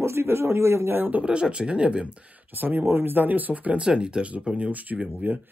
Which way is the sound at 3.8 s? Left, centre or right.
Centre.